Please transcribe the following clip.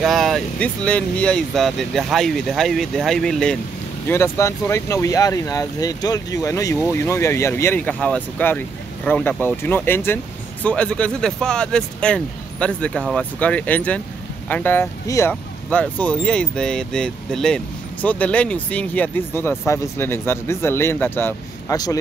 This lane here is the highway lane. You understand? So right now we are in, as I told you, I know you know where we are. We are in Kahawa Sukari roundabout, you know, engine. So as you can see, the farthest end, that is the Kahawa Sukari engine. And here, so here is the lane. So the lane you're seeing here, this is not a service lane exactly. This is a lane that actually